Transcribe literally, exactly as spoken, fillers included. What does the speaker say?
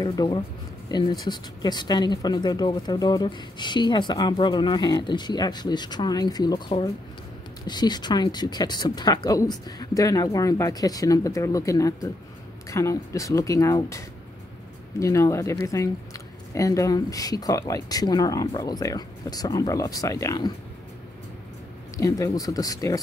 Their door. And this is just standing in front of their door with her daughter. She has an umbrella in her hand, and she actually is trying, if you look hard, she's trying to catch some tacos. They're not worrying about catching them, but they're looking at the, kind of just looking out, you know, at everything. And um, she caught like two in her umbrella there. That's her umbrella upside down. And those are the stairs.